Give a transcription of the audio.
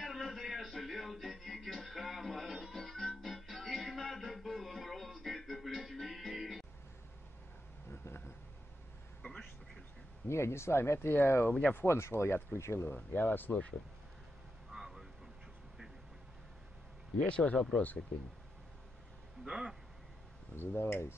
Зря жалел Деникин хама. Их надо было брозгать да плетьми. Со мной сейчас общались, нет? Не, не с вами. Это я, у меня фон шел, я отключил его. Я вас слушаю. А, вы там что смотрели, не понял. Есть у вас вопросы какие-нибудь? Да. Задавайте.